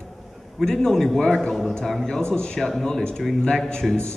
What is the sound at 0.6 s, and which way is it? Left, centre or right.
A man's voice, centre.